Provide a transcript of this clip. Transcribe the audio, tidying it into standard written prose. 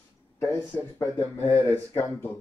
4-5 μέρες κάνει το.